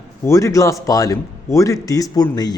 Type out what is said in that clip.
ഒരു ഗ്ലാസ് പാലും 1 ടീസ്പൂൺ നെയ്യും.